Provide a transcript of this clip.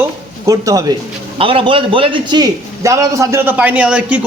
করতে হবে। আমরা বলে বলে দিচ্ছি যে আমরা তো স্বাধীনতা পাইনি, আমাদের কি।